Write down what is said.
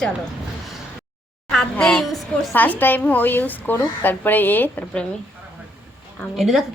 চলো হাত দিয়ে ইউজ করছি। ফার্স্ট টাইম ও ইউজ করুক, তারপরে আমি। এটা দেখো।